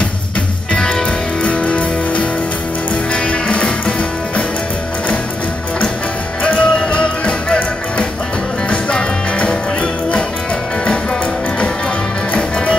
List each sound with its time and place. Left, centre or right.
0.7 s music: centre
1.4 s music: left
3.3 s music: left
6.4 s music: left
12.4 s music: left